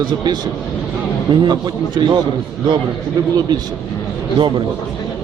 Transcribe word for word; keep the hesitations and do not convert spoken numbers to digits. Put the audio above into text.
Запише, а потім що Добре, добре, щоб було більше. Добре.